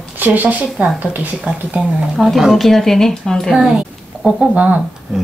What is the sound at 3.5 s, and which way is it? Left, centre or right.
Speech, centre.